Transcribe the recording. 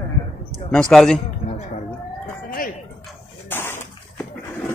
नमस्कार जी। नमस्कार जी।